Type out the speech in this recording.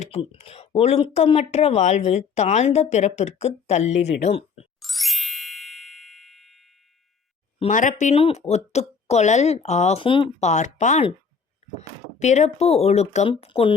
ஒழுக்கமற்ற வாழ்வு தாழ்ந்த பிறப்பிற்குத் தள்ளிவிடும். மறப்பினும் ஒத்துக் கொளல் ஆகும் பார்ப்பான். பிறப்பு ஒழுக்கம்.